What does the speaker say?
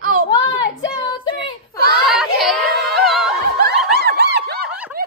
Oh, 1, 2, 3, fuck you!